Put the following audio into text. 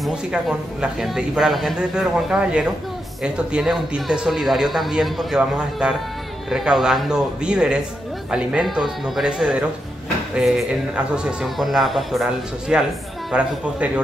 Música con la gente. Y para la gente de Pedro Juan Caballero, esto tiene un tinte solidario también, porque vamos a estar recaudando víveres, alimentos no perecederos, en asociación con la Pastoral Social para su posterior.